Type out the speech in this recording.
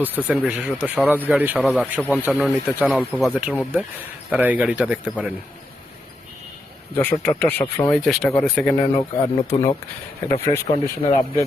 খুঁজতেছেন, বিশেষত স্বরাজ গাড়ি, স্বরাজ 855 নিতে চান অল্প বাজেটের মধ্যে, তারা এই গাড়িটা দেখতে পারেন। যশোর ট্রাক্টর সবসময় চেষ্টা করে সেকেন্ড হ্যান্ড হোক আর নতুন হোক, একটা ফ্রেশ কন্ডিশনের আপডেট।